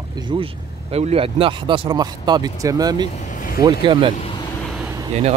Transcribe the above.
جوج، غيوليو عندنا 11 محطة بالتمام والكمال. يعني.